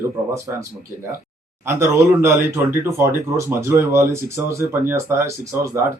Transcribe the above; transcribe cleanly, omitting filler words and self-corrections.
Prabhas fans ముఖ్యంగా. అంత role ఉండాలి, 20 to 40 crores మధ్యలో ఇవ్వాలి, 6 అవర్స్ పని చేస్తా, 6 అవర్స్ దాటి.